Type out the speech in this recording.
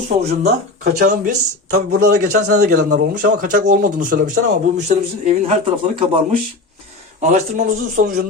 Sonucunda kaçağın biz, tabi buralara geçen sene de gelenler olmuş ama kaçak olmadığını söylemişler ama bu müşterimizin evin her tarafları kabarmış. Araştırmamızın sonucunda